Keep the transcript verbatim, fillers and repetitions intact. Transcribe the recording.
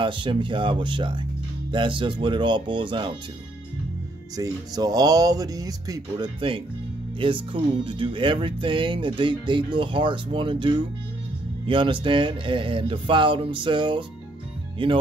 Hashem Yahawashi. That's just what it all boils down to. See, so all of these people that think it's cool to do everything that they, they little hearts want to do, you understand, and, and defile themselves, you know.